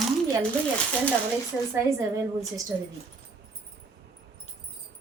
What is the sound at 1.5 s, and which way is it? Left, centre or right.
Speech, centre.